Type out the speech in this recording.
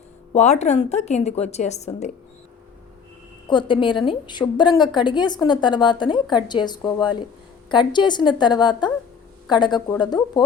Water అంతా కిందికి వచ్చేస్తుంది. కొత్తిమీరని శుభ్రంగా కడిగేసుకున్న తర్వాతనే కట్ చేసుకోవాలి. కట్ చేసిన తర్వాత కడగకూడదు.